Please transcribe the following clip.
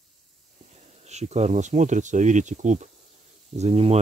Шикарно смотрится. Видите, клуб занимает.